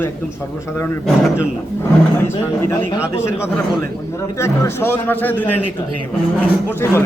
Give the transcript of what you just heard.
একদম সর্বসাধারণের বোঝার জন্য এই সাংবিধানিক আদেশের কথাটা বললেন, এটা একেবারে সহজ ভাষায় দুই লাইনে একটু ভেঙে বলেন, বসেই বলেন।